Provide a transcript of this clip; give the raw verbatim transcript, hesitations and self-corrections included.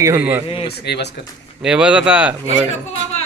घेऊन मग. ए, बस कर. हे बस आता.